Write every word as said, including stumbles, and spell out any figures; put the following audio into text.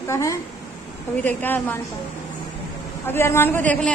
का है। अभी देखते हैं अरमान का, अभी अरमान को देख लें।